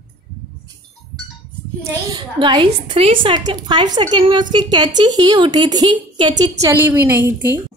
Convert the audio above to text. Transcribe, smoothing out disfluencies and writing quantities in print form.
नहीं हुआ। Guys 3 second 5 second में उसकी कैंची ही उठी थी, कैंची चली भी नहीं थी।